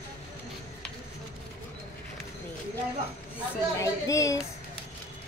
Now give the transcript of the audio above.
Wait. See, like this.